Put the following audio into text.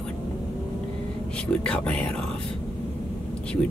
He would cut my head off. He would.